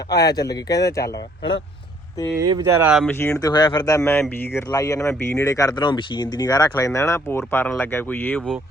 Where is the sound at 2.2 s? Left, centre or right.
Centre.